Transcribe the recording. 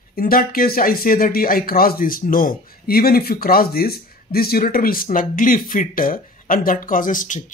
In that case, I say that I cross this. No, even if you cross this, this ureter will snugly fit and that causes stricture.